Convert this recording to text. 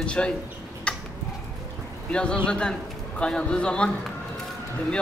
Çay birazdan zaten kaynadığı zaman demi.